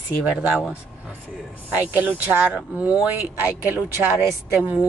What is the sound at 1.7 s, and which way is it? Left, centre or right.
Speech, right.